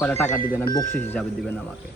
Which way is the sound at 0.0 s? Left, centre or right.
Centre.